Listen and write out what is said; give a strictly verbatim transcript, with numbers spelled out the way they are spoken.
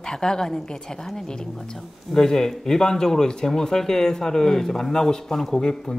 다가가는 게 제가 하는 일인 거죠. 그러니까 이제 일반적으로 이제 재무 설계사를 음. 이제 만나고 싶어하는 고객분.